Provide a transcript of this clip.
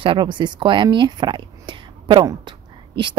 Mostrar pra vocês qual é a minha airfryer. Pronto.